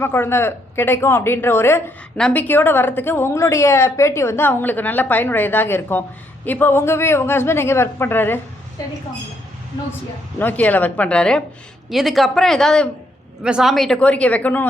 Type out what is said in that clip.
குழந்தை கிடைக்கும் அப்படின்ற ஒரு நம்பிக்கையோடு வர்றதுக்கு உங்களுடைய பேட்டி வந்து அவங்களுக்கு நல்ல பயனுடையதாக இருக்கும். இப்போ உங்கள் ஹஸ்பண்ட் எங்கே ஒர்க் பண்ணுறாரு? டெலிகாமில், நோக்கியா. நோக்கியாவில் ஒர்க் பண்ணுறாரு. இதுக்கப்புறம் ஏதாவது சாமிகிட்ட கோரிக்கை வைக்கணும்னு.